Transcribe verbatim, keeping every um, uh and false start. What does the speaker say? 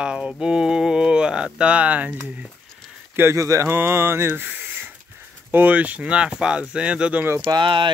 Boa tarde. Aqui é José Rones. Hoje na fazenda do meu pai.